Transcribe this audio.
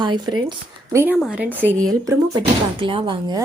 Hi friends, Veeramaran serial promo பற்றி பார்க்கலாம் வாங்க.